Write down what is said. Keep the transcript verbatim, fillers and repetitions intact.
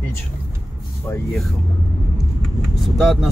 Поехал. Сюда одна.